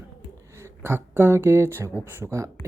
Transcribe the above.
각각의 제곱수가